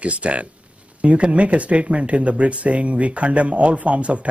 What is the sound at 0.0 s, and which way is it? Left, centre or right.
Speech, right.